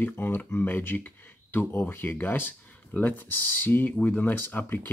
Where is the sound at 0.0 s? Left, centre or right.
Left.